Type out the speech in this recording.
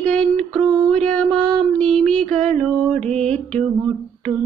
ക്രൂരമാം നിമികളോടേറ്റുമുട്ടുന്നു.